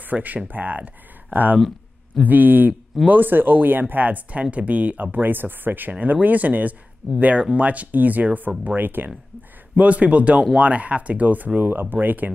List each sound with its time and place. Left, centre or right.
0.0 s speech: right
8.6 s speech: right
9.8 s speech: right
11.7 s speech: right